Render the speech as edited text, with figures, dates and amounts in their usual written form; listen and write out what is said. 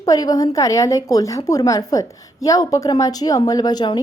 परिवहन कार्यालय कोल्हापूरमार्फत या उपक्रमाची अंमलबजावणी.